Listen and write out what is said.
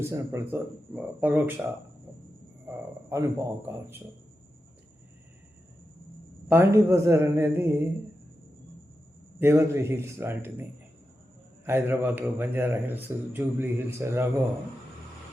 చూసిన పరోక్ష అనుభవం కావచ్చు. పాండీ బజార్ అనేది బేవర్లీ హిల్స్ లాంటిది. హైదరాబాద్లో బంజారా hills, Jubilee hills ఎలాగో.